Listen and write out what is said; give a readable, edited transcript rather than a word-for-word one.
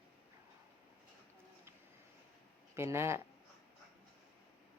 പിന്നെ.